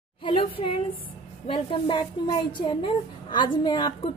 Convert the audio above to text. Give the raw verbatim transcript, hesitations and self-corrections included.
Hello friends, welcome back to my channel. आज मैं आपको